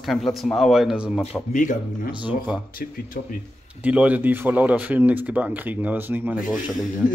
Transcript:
Kein Platz zum Arbeiten, das ist immer top. Mega gut, ne? Super. Tippitoppi. Die Leute, die vor lauter Filmen nichts gebacken kriegen, aber das ist nicht meine Baustelle hier.